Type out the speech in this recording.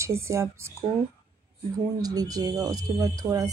अच्छे से आप इसको भून लीजिएगा। उसके बाद थोड़ा।